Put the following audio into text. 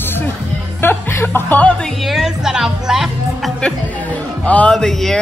All the years that I've left. All the years.